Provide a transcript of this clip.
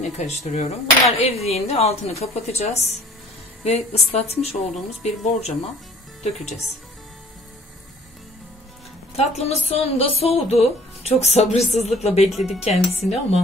Yine karıştırıyorum. Bunlar eridiğinde altını kapatacağız ve ıslatmış olduğumuz bir borcama dökeceğiz. Tatlımız sonunda soğudu. Çok sabırsızlıkla bekledik kendisini ama.